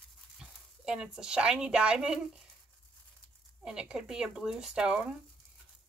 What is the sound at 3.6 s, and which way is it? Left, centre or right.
Speech, centre.